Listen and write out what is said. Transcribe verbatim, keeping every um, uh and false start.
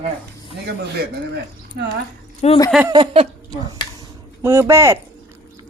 นี่ก็มือเบสนะเนี่ยแม่ เหรอ มือเบส มา มือเบส